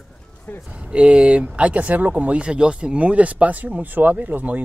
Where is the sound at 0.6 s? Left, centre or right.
Right.